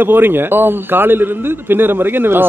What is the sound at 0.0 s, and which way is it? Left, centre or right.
A man's voice, right.